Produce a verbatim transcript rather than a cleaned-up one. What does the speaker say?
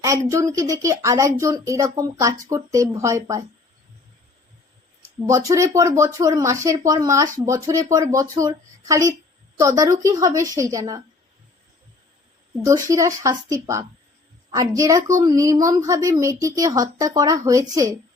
একজনকে দেখে আর একজন এরকম কাজ করতে ভয় পায়। বছরের পর বছর, মাসের পর মাস, বছরের পর বছর খালি তদারকি হবে সেইটা না, দোষীরা শাস্তি পাক। আর যেরকম নির্মমভাবে মেয়েটিকে হত্যা করা হয়েছে।